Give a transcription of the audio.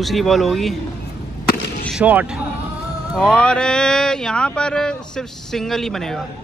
दूसरी बॉल होगी शॉर्ट और यहाँ पर सिर्फ सिंगल ही बनेगा।